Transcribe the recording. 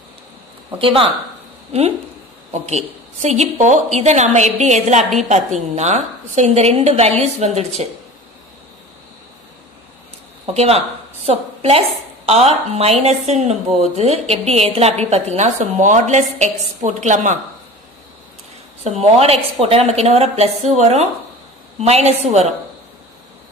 ஓகேவா? Okay. So இப்போ இதை நாம எப்படி எழுதலாம் அப்படின்னு பார்த்தீங்கன்னா, ஸோ இந்த ரெண்டு வேல்யூஸ் வந்துடுச்சு. ஓகேவா? So plus R மைனஸ்ன்னும் போது எப்படி எழுதலாம் அப்படின்னு பார்த்தீங்கன்னா, so modulus X போட்டுக்கலாமா? So மாட் எக்ஸ் போட்டால் நமக்கு என்ன வரும்? பிளஸ்ஸும் வரும், மைனஸும் வரும்.